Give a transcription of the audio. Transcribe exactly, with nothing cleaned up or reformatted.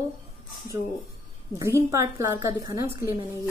जो green part flower का दिखाना है उसके लिए मैंने ये।